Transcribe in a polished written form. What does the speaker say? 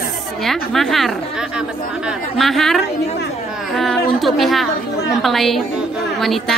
Ya, mahar. Mahar untuk pihak mempelai wanita.